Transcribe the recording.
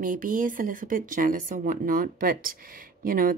Maybe is a little bit jealous or whatnot, but you know,